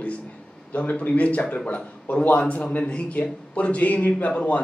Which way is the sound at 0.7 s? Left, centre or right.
Left.